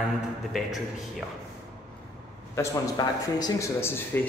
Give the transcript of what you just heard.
And the bedroom here. This one's back facing, so this is